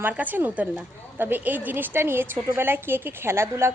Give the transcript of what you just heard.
আমার কাছে নতুন না, তবে এই জিনিসটা নিয়ে ছোটোবেলায় কে কে খেলাধুলা।